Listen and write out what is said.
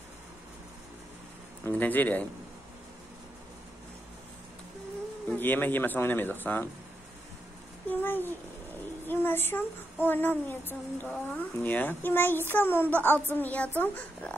İndi necə eləyəyim? Yemək yeməsən oynamayacaqsan? Yemək yeməsəm oynamayacağam da. Niyə? Yemək yesəm onda acımayacağam.